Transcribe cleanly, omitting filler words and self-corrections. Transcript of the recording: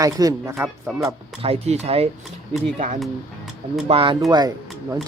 ายขึ้นนะครับสำหรับใครที่ใช้วิธีการอนุบาลด้วยหนอน